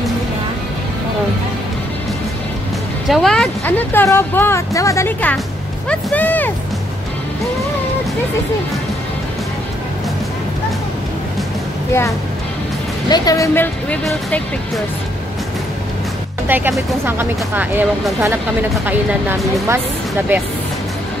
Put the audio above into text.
Oh. Jawad, ano to, robot? Jawad, dali ka. What's this? Jawad, this is it. Yeah. Later we will take pictures. Antay kami kung saan kami kakain. Naghanap kami ng kakainan namin yung mas the best.